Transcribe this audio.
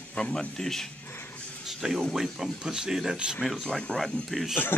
From my dish. Stay away from pussy that smells like rotten fish.